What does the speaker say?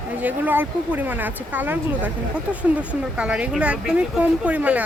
যেগুলো অল্প পরিমাণে আছে, কালারগুলো দেখেন কত সুন্দর সুন্দর কালার, এগুলো একদমই কম পরিমাণে।